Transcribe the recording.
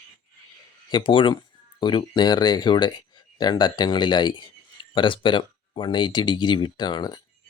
എപ്പോഴും ഒരു നേർരേഖയുടെ രണ്ടറ്റങ്ങളിലായി പരസ്പരം 180 ഡിഗ്രി വിട്ടാണ്.